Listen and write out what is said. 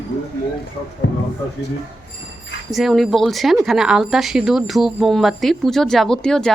যে উনি বলছেন এখানে আলতা, সিঁদুর, ধূপ, মোমবাতি, পুজোর যাবতীয় যা।